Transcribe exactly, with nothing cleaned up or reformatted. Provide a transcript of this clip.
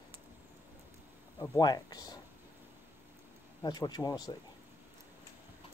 of wax. That's what you want to see.